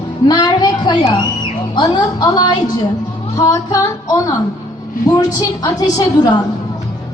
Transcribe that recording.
Merve Kaya, Anıl Alaycı, Hakan Onan, Burçin Ateşe Duran.